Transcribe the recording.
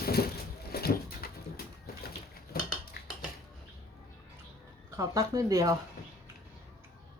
ข้าวตักนิดเดียว